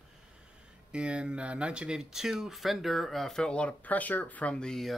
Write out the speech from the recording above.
In 1982, Fender felt a lot of pressure from the